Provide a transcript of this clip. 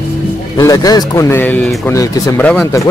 El de acá es con el que sembraban, ¿te acuerdas?